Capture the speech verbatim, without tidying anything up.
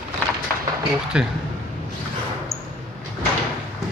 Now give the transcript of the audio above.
Ух ты.